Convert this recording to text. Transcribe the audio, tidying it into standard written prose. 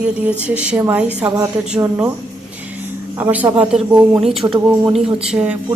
দিয়ে দিয়েছে সেমাই সাবাহাতের জন্য। আবার সাবাহাতের বৌমণি, ছোট বৌমণি হচ্ছে।